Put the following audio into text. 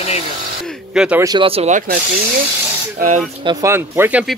Good. I wish you lots of luck. Nice meeting you. And have fun. Where can people